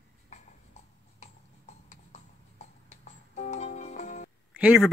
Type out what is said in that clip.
Hey everybody.